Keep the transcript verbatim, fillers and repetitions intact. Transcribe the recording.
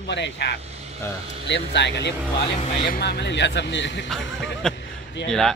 บ่ได้ฉาก เออ เล่มใส่กับเล่มขวาเล่มไปเล่มมาไม่ได้เหลือสำนี นี่ละ